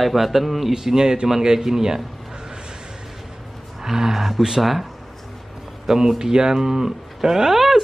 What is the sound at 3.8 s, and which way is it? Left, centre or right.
Speech, centre.